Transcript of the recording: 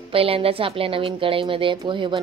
पहिल्यांदाच आपल्या नवीन कढईमध्ये पोहे.